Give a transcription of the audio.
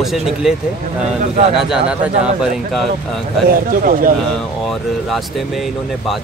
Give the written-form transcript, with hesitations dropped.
से निकले थे, लुधियाना जाना था जहाँ पर इनका घर है, और रास्ते में इन्होंने बात।